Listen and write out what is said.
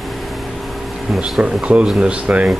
I'm gonna start enclosing this thing.